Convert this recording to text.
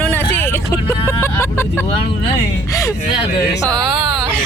નથી. આપણું જોવાનું નહીં. હા.